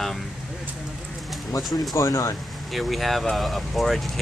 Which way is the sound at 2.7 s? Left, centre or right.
Centre.